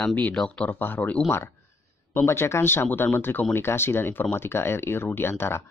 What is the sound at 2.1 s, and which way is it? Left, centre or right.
Speech, left.